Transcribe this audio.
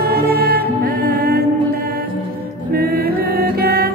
Hände möge.